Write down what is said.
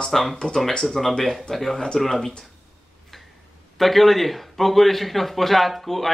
Tam potom, jak se to nabije. Tak jo, já to jdu nabít. Tak jo lidi, pokud je všechno v pořádku a